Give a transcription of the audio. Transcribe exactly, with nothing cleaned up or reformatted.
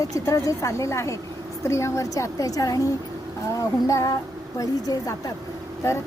चित्र जे चाललेलं आहे, स्त्रियांवरचे अत्याचार आणि अ, हुंडा बळी जे जातात, तर.